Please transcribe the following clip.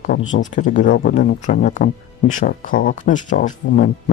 Զորքերը գրավել են ուկրաինական մի շարք քաղաքներ, շարժվում են։